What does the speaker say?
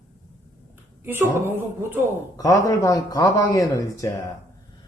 이쇼 오빠 방송 보죠. 가들 방, 가방에는 이제.